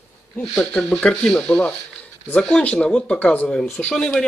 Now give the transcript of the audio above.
Ну, так как бы картина была закончена, вот показываем сушеный вариант.